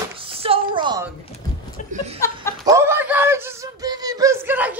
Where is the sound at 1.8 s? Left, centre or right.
Left.